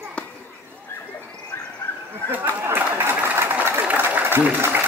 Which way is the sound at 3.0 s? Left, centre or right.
Right.